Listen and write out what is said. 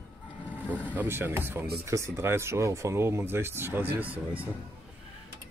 Da habe ich ja nichts von. Da kriegst du 30 Euro von oben und 60 rasierst du, weißt du?